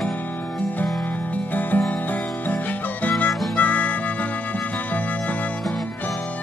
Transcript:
(no speech)